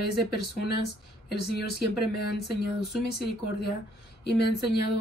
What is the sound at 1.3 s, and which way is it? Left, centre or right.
A woman's voice, left.